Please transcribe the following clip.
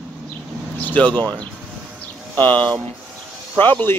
Still going. Probably.